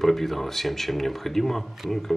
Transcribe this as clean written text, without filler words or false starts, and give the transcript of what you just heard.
Пропитана всем, чем необходимо. Ну и как